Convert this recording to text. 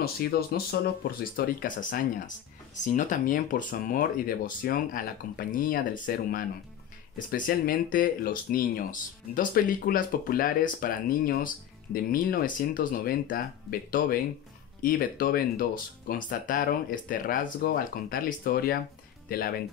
Conocidos no solo por sus históricas hazañas, sino también por su amor y devoción a la compañía del ser humano, especialmente los niños. Dos películas populares para niños de 1990, Beethoven y Beethoven 2, constataron este rasgo al contar la historia de la